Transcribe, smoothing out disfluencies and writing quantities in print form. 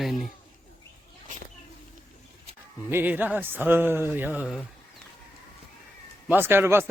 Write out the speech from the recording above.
मेरा साया। बस कर, बस।